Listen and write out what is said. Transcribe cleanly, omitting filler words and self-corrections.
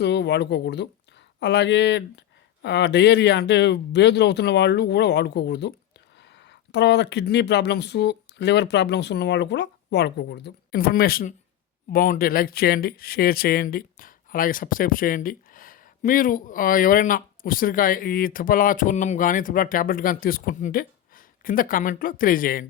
వాడుకోకూడదు. అలాగే డయేరియా అంటే బేదులు అవుతున్న వాళ్ళు కూడా వాడుకోకూడదు. తర్వాత kidney problems, liver problems ఉన్న వాళ్ళు కూడా వాడుకోకూడదు. ఇన్ఫర్మేషన్ బాగుంటే లైక్ చేయండి, షేర్ చేయండి, అలాగే సబ్స్క్రైబ్ చేయండి. మీరు ఎవరైనా ఉసిరికాయ ఈ త్రిఫలా చూర్ణం కానీ త్రిఫలా ట్యాబ్లెట్ కానీ తీసుకుంటుంటే కింద కామెంట్లో తెలియజేయండి.